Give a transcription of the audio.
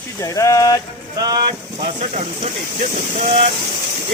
जाहिरात 60 65 68 170.